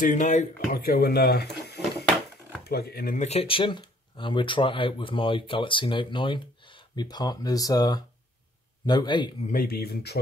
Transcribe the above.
Do now, I'll go and plug it in the kitchen, and we'll try it out with my Galaxy Note 9, my partner's Note 8, maybe even try.